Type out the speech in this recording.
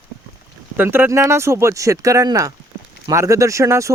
तंत्रज्ञानासोबत शेतकऱ्यांना मार्गदर्शनासोबत.